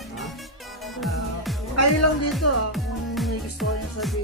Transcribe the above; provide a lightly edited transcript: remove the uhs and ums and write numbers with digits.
Kayo lang dito ah, kung may gusto kayong sabihin.